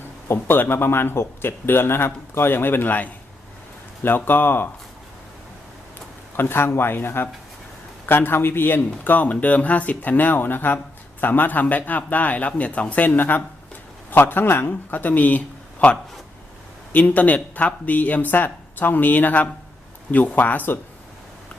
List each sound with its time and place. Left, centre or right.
0.3 s speech: left
6.3 s speech: left